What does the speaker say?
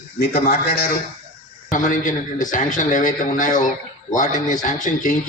మీతో మాట్లాడారు. సంబంధించినటువంటి శాంక్షన్లు ఏవైతే ఉన్నాయో వాటిని శాంక్షన్ చేయించి.